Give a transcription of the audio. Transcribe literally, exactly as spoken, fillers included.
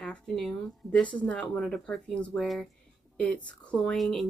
Afternoon. This is not one of the perfumes where it's cloying and